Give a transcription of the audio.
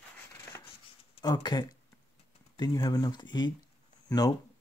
Okay. Didn't you have enough to eat? Nope.